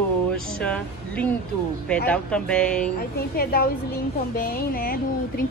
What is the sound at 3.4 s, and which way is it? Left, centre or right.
A woman's voice, left.